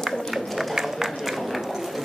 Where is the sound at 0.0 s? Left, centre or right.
Centre.